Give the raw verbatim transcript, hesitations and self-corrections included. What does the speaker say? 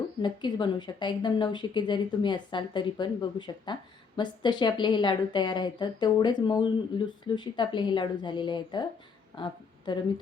नक्कीच बनवू शकता. एकदम नवशिके जरी तुम्ही असाल तरी पण बघू शकता, मस्त असे आपले हे लाडू तयार आहेत. तेवढेच मऊ लुसलुशीत आपले हे लाडू झालेले आहेत. तर मी.